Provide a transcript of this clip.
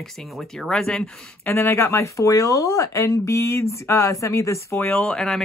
Mixing with your resin. And then I got my foil, Nbeads sent me this foil, and I'm